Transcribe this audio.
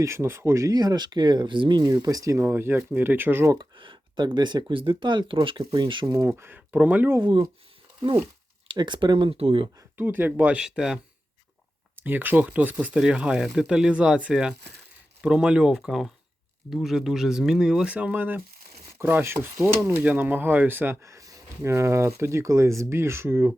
Схожі іграшки, змінюю постійно як не рычажок, так десь якусь деталь, трошки по-іншому промальовую. Ну, експериментую. Тут, як бачите, якщо хто спостерігає, деталізація, промальовка дуже-дуже змінилася в мене в кращу сторону. Я намагаюся тоді, коли збільшую.